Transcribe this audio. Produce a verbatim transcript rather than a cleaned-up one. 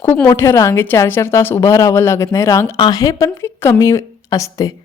खूप मोठ्या रांग आहे, चार चार तास उभा राहावं लागत नाही. रांग आहे पण ती कमी असते.